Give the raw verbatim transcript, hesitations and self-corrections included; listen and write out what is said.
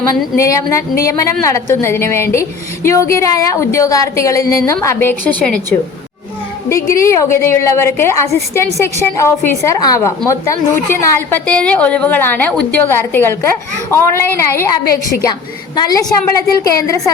നിയമന നിയമനം നടത്തുന്നതിന് വേണ്ടി യോഗ്യരായ ഉദ്യോഗാർത്ഥികളിൽ നിന്നും അപേക്ഷ ക്ഷണിച്ചു. ഡിഗ്രി യോഗ്യതയുള്ളവർക്ക് assistant section officer ആവാം. മൊത്തം നൂറ്റി നാൽപ്പത്തേഴ് ഒഴിവുകളാണ്. ഉദ്യോഗാർത്ഥികൾക്ക് ഓൺലൈനായി അപേക്ഷിക്കാം. നല്ല ശമ്പളത്തിൽ കേന്ദ്ര.